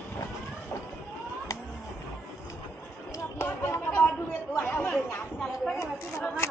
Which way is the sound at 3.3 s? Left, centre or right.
Left.